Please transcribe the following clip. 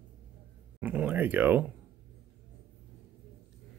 Well, there you go.